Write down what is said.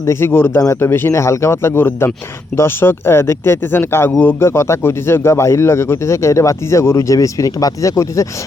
দেখছি গরুর দাম এত বেশি না, হালকা পাতলা গরুর দাম। দর্শক দেখতে পাইতেছেন কাগু অজ্ঞা কথা কইতেছে, অজ্ঞা বাইরের লগে কইতেছে এটা বাতিজা গরু যে বেশি নাকি বাতিজা কইতেছে।